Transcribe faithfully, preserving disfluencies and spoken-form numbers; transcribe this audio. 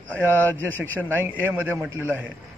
या जे section nine एमध्ये म्हटलेलं आहे.